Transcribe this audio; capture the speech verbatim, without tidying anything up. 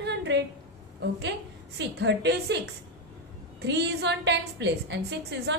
hundred. Okay, see, thirty-six. three is on tens place and six is on